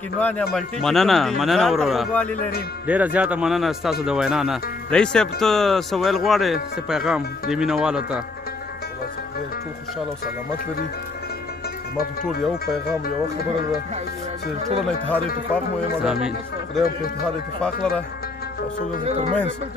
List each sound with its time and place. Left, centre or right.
0.2 s speech: centre
12.0 s speech: left
14.9 s speech: centre
19.0 s speech: right